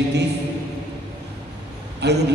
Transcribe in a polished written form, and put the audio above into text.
I would